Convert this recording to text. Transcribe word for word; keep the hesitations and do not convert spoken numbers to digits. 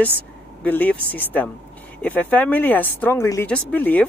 Belief system. If a family has strong religious belief,